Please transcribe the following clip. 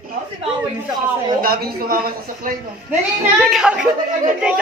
Ang daming sumama sa saklay, no? Dali na!